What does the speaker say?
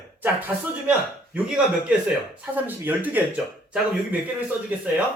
자, 다 써주면 여기가 몇 개였어요? 4, 3, 12, 12개였죠. 자, 그럼 여기 몇 개를 써주겠어요?